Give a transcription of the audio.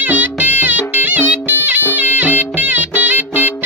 (no speech)